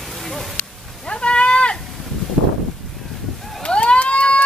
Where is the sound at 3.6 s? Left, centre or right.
Left.